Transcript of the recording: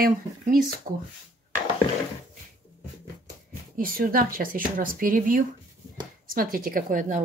Миску. И сюда, сейчас еще раз перебью. Смотрите, какой однородный.